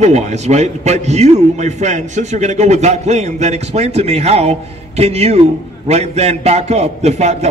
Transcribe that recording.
Otherwise, right? But you, my friend, since you're going to go with that claim, then explain to me how can you, right, then back up the fact that